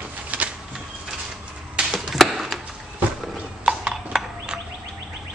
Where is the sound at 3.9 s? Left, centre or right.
Centre.